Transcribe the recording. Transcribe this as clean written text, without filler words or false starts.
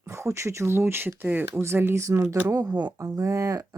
Хочуть влучити у залізну дорогу, але.